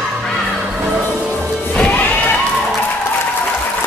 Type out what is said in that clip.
(no speech)